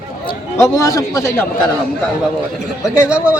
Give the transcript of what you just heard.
Babawasan ko pa sa inyo. Magkano nga? Magkano babawasan ko? Bagay, babawasan.